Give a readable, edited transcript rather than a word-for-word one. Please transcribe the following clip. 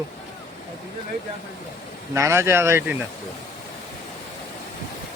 नानाच्या या साईडीन असतो.